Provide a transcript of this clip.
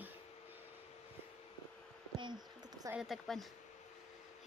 Ayan, tutok sa ilatagpan.